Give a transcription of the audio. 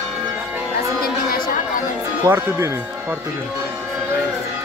Dar suntem bine așa, la înălțime? Foarte bine, foarte bine.